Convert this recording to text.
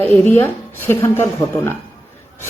Area, সেখানকার ঘটনা।